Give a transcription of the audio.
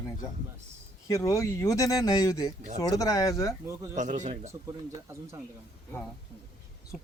बस. हे रोग येऊ दे नाही, नाही येऊ दे, सोडत राहायचं. 15 दिवसांनी एकदा. सुपर अजून चांगलं काम करतो. हा.